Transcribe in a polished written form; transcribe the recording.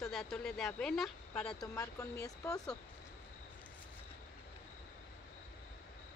De atole de avena para tomar con mi esposo.